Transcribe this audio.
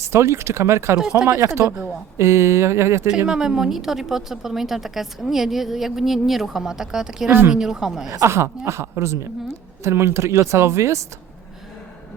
Stolik czy kamerka ruchoma? To jest tak, jak wtedy było. Czyli mamy monitor i pod monitorem taka jest, nie, jakby nie, nieruchoma, takie ramię nieruchome jest. nie? Aha, Aha, rozumiem. Ten monitor ilocalowy jest?